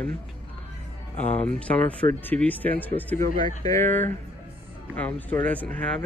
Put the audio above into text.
Somerford TV stand supposed to go back there. Store doesn't have